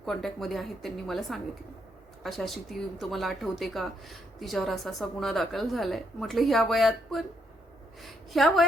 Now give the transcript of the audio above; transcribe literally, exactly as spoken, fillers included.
कॉन्टॅक्टमध्ये आहेत, त्यांनी मला सांगितलं, अशी अशी ती तुम्हाला आठवते का, तिच्यावर असा असा गुन्हा दाखल झाला आहे. म्हटलं, ह्या वयात पण, ह्या वयात.